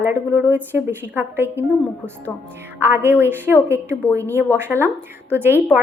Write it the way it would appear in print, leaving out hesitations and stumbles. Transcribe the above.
কালারগুলো রয়েছে বেশিরভাগটাই কিন্তু মুখস্থ। আগেও এসে ওকে একটু বই নিয়ে বসালাম, তো যেই পড়া।